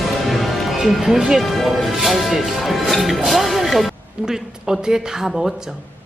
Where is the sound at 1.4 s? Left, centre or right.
Centre.